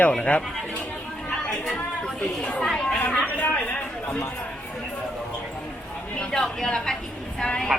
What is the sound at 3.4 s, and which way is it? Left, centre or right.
Speech, left.